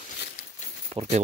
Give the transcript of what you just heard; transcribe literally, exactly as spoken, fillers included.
Porque